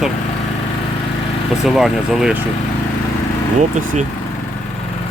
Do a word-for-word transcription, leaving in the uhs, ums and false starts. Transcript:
Посилання залишу в описі.